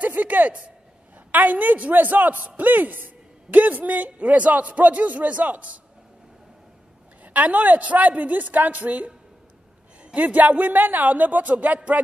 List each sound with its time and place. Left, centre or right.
0.0 s a sound: right
1.3 s a man's voice: right
7.3 s a man's voice: right
10.1 s a man's voice: right